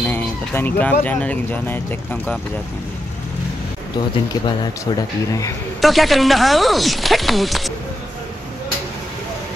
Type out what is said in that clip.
नहीं पता नहीं कहाँ जाना है, लेकिन जाना है, देखता हूँ कहाँ पे जाते हैं। 2 दिन के बाद आज सोडा पी रहे हैं। तो क्या करूँ, नहाऊं?